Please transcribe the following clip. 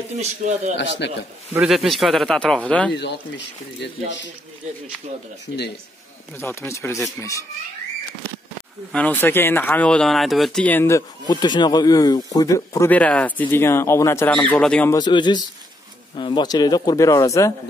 70 kvadrat. Shunaqa. 170 kvadrat atrofida. 160, 170. 170 kvadrat. Shunday. 160, 170. Mana usta aka, endi hamma yoqda mana aytib o'tdik. Endi xuddi shunaqa uy qurib berasiz deydigan obunachilarimiz bo'ladigan bo'lsa, o'zingiz bog'chalikda qurib bera olasiz.